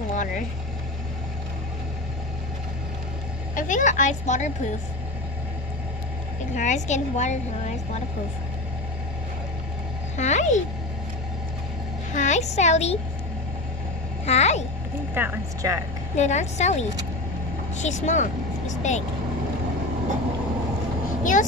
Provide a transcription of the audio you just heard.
Water. I think her eye's waterproof. Like her eyes getting water, her eyes waterproof. Hi. Hi, Sally. Hi. I think that one's Jack. No, that's Sally. She's small. She's big. You know,